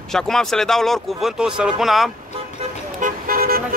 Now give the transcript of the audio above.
Și acum am să le dau lor cuvântul, sărut mâna.